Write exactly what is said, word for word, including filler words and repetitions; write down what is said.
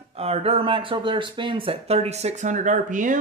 Our Duramax over there spins at thirty-six hundred R P M.